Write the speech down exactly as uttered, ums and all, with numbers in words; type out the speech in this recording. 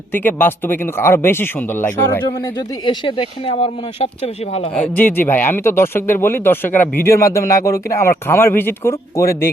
থেকে বাস্তবে কিন্তু আরো বেশি সুন্দর লাগবে ভাই। সরজমিনে যদি এসে দেখেন আমার মনে হয় সবচেয়ে বেশি ভালো হয়। জি জি ভাই, আমি তো দর্শকদের বলি, দর্শকেরা ভিডিওর মাধ্যমে না করুক কিনা, আমার খামার ভিজিট করুক, করে দেখ।